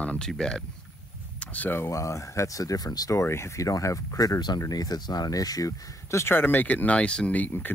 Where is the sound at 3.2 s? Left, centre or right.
Left.